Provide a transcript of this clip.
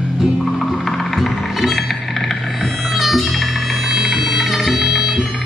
(no speech)